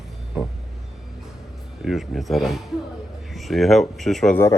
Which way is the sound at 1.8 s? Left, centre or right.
Centre.